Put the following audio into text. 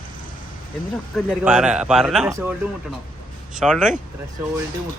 എന്തിനൊക്കെ എല്ലാവർക്കും പറഞ്ഞോ. ത്രഷോൾഡ് മുട്ടണോ? ഷോൾഡർ. ത്രഷോൾഡ്.